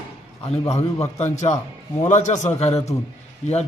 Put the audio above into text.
आणि भाविक भक्तांच्या मोलाच्या सहकार्यातून या.